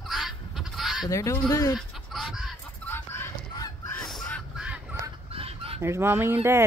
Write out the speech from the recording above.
So they're doing good. There's Mommy and Daddy.